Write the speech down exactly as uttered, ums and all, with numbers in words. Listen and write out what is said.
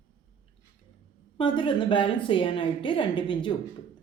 മധുരം ഒന്ന് ബാലൻസ് ചെയ്യാനായിട്ട് രണ്ട് പിഞ്ച് ഉപ്പ്.